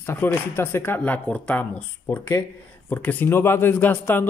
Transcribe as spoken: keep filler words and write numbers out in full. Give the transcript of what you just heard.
Esta florecita seca la cortamos. ¿Por qué? Porque si no va desgastando.